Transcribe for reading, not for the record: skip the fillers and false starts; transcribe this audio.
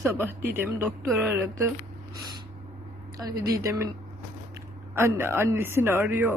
Sabah Didem'i doktor aradı. Hani Didem'in annesini arıyor.